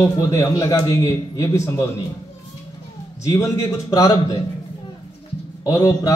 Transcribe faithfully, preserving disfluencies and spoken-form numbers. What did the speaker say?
पौधे हम लगा देंगे, ये भी संभव नहीं है। जीवन के कुछ प्रारब्ध हैं और वो।